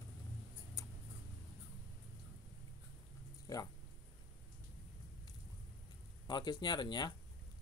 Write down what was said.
Ya. Malkisnya renyah.